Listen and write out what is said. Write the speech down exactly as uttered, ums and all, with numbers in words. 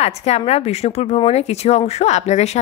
আজকে আমরা বিষ্ণুপুর ভ্রমণের কিছু অংশ আপনাদের সাথে।